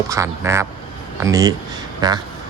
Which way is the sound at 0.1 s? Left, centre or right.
Centre.